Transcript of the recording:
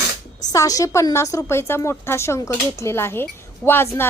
650 रुपयेचा मोठा शंख घेतलेला आहे वाजणार.